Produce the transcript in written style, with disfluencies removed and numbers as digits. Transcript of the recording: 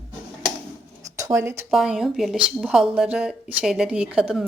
Tuvalet, banyo birleşik. Bu halıları, şeyleri yıkadım.